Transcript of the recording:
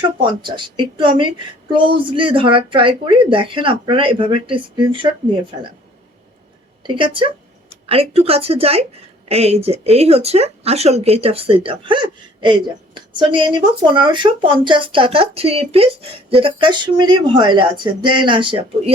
50। একটু আমি ক্লোজলি ধরার ট্রাই করি, দেখেন আপনারা এভাবে একটা স্ক্রিনশট নিয়ে ফেলেন, ঠিক আছে? আর একটু কাছে যাই, এই যে এই হচ্ছে আসল get up set up. হ্যাঁ, এই যে সো নিয়ে নিব 1550 টাকা 3 পিস, যেটা কাশ্মীরি ভয়েলে আছে। দেন আসি আপু।